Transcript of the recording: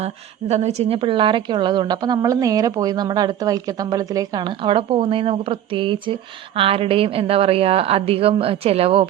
എന്താണെന്ന് വെച്ച് കഴിഞ്ഞാൽ പിള്ളേരൊക്കെ ഉള്ളതുകൊണ്ട്. അപ്പോൾ നമ്മൾ നേരെ പോയി നമ്മുടെ അടുത്ത വൈക്കത്തമ്പലത്തിലേക്കാണ്. അവിടെ പോകുന്നതിന് നമുക്ക് പ്രത്യേകിച്ച് ആരുടെയും എന്താ പറയുക അധികം ചിലവോ.